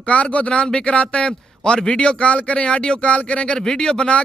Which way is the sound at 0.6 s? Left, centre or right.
Left.